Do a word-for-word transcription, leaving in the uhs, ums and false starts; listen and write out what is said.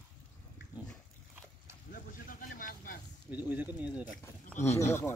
ওই ওই জায়গায় নিয়ে যায় রাখতে। হুম।